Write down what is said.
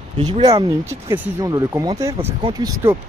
Et je voulais amener une petite précision dans le commentaire parce que quand tu stoppes